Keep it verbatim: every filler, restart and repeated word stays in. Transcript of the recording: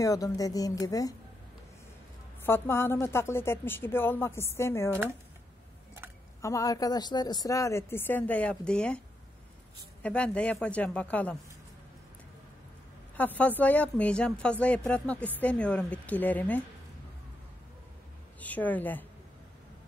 Dediğim gibi. Fatma Hanım'ı taklit etmiş gibi olmak istemiyorum. Ama arkadaşlar ısrar etti sen de yap diye. E ben de yapacağım bakalım. Ha fazla yapmayacağım. Fazla yıpratmak istemiyorum bitkilerimi. Şöyle.